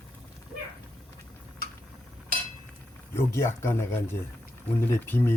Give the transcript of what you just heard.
여기 아까 내가 이제 오늘의 비밀.